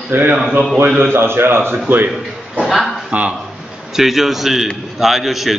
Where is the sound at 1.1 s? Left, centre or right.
Right.